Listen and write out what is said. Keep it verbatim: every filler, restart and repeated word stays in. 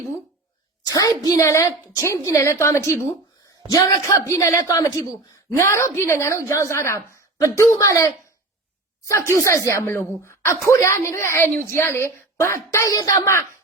ဘူး။ချင်းပြည်နယ်လဲချင်းပြည်နယ်လဲသွားမထိဘူး။ရရခပြည်နယ်လဲသွားမထိဘူး။ငါတို့ပြည်နယ်ငါတို့ရောင်းစားတာဘသူမှလည်းစက်ကျူဆက်စရာမလိုဘူး။အခုတည်းကနင်တို့ရဲ့ N U G ကလေဘာတိုက်ရသားမ။